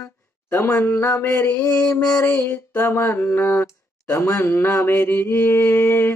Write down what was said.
तमन्ना मेरी मेरी तमन्ना, तमन्ना मेरी।